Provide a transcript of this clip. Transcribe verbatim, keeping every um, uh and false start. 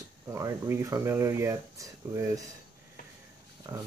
who aren't really familiar yet with um,